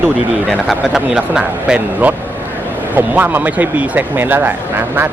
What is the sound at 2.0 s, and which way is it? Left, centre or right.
Speech, right.